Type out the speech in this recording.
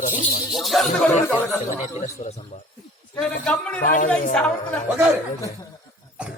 உட்கார்ந்து கூட உனக்கு அவ்வளவு கஷ்டமா? சரி, கம்முனு அடி வாங்கி சாப்பிடல. உட்காரு.